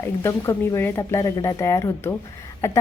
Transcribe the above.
एकदम कमी वेळेत आपला रगडा तयार होतो. आता.